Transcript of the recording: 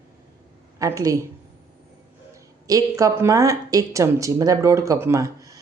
આટલી એક કપમાં એક ચમચી, મતલબ 1.5 કપમાં.